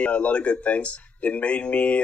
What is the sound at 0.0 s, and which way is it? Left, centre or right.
Speech, left.